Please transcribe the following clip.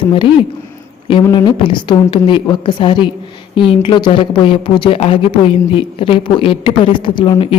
మరి యమునను పిలుస్తూ ఉంటుంది. ఒక్కసారి ఈ ఇంట్లో జరగబోయే పూజ ఆగిపోయింది. రేపు ఎట్టి పరిస్థితుల్లోనూ ఈ